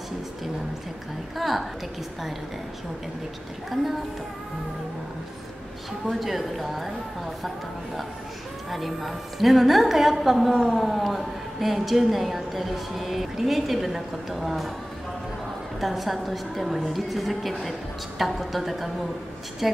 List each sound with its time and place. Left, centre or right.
1.3 s a woman's voice: centre
3.7 s a woman's voice: centre
6.0 s a woman's voice: centre
8.6 s a woman's voice: centre
15.8 s a woman's voice: centre